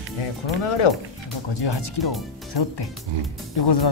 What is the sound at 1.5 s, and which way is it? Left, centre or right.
Speech, left.